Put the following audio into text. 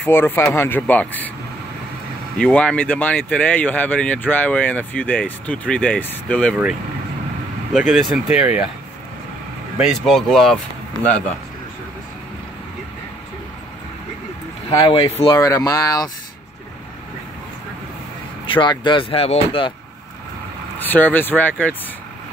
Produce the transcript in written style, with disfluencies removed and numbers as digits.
400 to 500 bucks. You wire me the money today, you'll have it in your driveway in a few days, 2-3 days delivery. Look at this interior. Baseball glove, leather. Highway Florida miles. Truck does have all the service records.